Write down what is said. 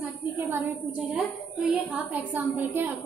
के बारे में पूछा जाए तो ये आप एग्जाम्पल के।